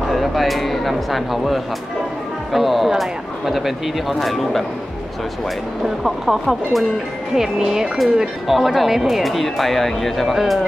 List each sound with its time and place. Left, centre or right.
0.1 s speech: centre
6.0 s speech: centre
8.2 s speech: centre